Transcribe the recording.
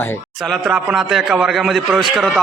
आहे. चला तर आपण आता एका वर्गामध्ये प्रवेश करत आहोत.